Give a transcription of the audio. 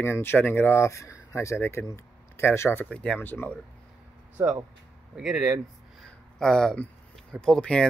And shutting it off, like I said, it can catastrophically damage the motor. So we get it in, we pull the pin.